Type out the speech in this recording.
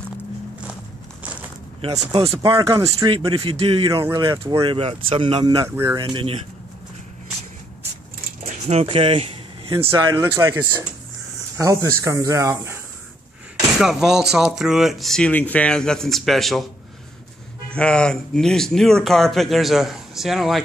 You're not supposed to park on the street, but if you do, you don't really have to worry about some numbnut rear-ending you. Okay, inside it looks like it's, I hope this comes out. It's got vaults all through it, ceiling fans, nothing special. Newer carpet. There's a, see, I don't like